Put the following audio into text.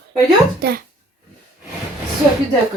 Пойдет? Да. Все, піде.